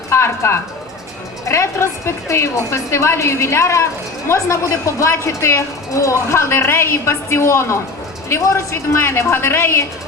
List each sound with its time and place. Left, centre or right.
0.1 s a woman's voice: left